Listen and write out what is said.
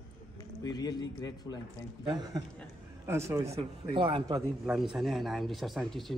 We really grateful and thankful. Sorry, sir. Hello, I'm Pradeep Lamichhane and I'm research scientist in